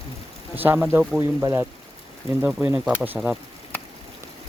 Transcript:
Kasama daw po yung balat. Yun daw po yung nagpapasarap.